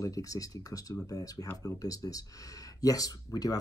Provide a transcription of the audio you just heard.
Existing customer base. We have no business. Yes, we do have.